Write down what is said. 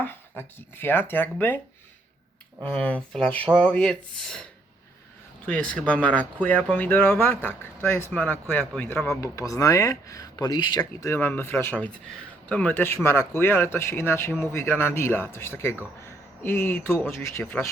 Taki kwiat jakby. Flaszowiec. Tu jest chyba marakuja pomidorowa. Tak, to jest marakuja pomidorowa, bo poznaję po liściach i tu mamy flaszowiec. To my też marakuja, ale to się inaczej mówi granadilla, coś takiego. I tu oczywiście.